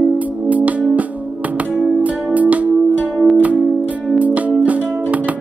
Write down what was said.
(no speech)